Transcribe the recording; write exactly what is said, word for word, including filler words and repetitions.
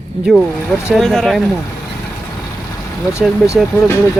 જો વરસાદના ટાઈમમાં વરસાદ બરસાદ થોડો થોડો.